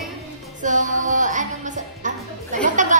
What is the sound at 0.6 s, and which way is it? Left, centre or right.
Music, right.